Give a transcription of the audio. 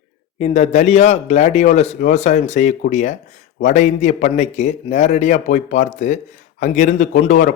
இந்த தலியா கிளாடியோலஸ் விவசாயம் செய்யக்கூடிய வட இந்திய பண்ணைக்கு நேரடியாக போய் பார்த்து அங்கிருந்து கொண்டு வர.